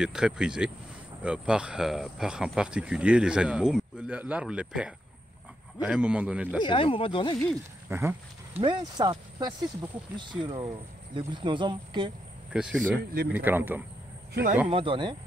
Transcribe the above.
Est très prisé par en particulier les animaux. L'arbre les perd à un moment donné de la saison. À un moment donné, oui. Mais ça persiste beaucoup plus sur le glutinosum que sur le micranthum. À un moment donné,